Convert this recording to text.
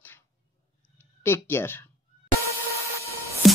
Take care.